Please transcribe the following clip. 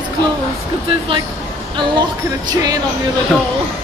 It's closed because there's a lock and a chain on the other door.